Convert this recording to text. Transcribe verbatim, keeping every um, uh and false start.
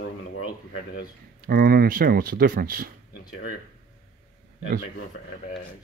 Room in the world compared to his. I don't understand. What's the difference? Interior. Yeah, make room for airbags.